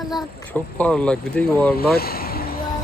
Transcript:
Çok parlak, bir de yuvarlak.